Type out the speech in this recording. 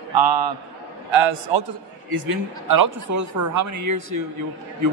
As it's been at Ultrasource for how many years you